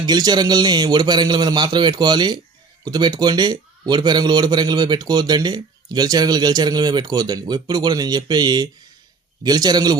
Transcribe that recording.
గెలిచే రంగుల్ని ఓడిపోయే రంగుల మీద మాత్రమే పెట్టుకోవాలి, గుర్తుపెట్టుకోండి. ఓడిపోయే రంగులు ఓడిపోయే రంగుల మీద పెట్టుకోవద్దండి, గెలిచే రంగులు గెలిచే రంగుల మీద పెట్టుకోవద్దండి. ఎప్పుడు కూడా నేను చెప్పేవి గెలిచే రంగులు.